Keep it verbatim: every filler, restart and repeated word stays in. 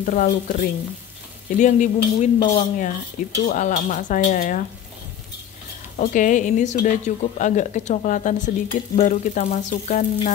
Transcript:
Terlalu kering. Jadi yang dibumbuin bawangnya itu ala emak saya ya. Oke, ini sudah cukup agak kecoklatan sedikit, baru kita masukkan.